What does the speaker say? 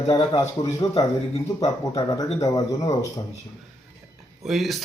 যারা কাজ করেছিল তাদেরই কিন্তু প্রাপ্য টাকাটাকে দেওয়ার জন্য ব্যবস্থা হয়েছিল। ওই।